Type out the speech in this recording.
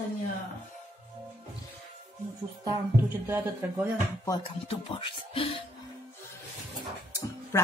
Një fustan këtu që doja të tregoja, po e kam këtu poshtë. Pra.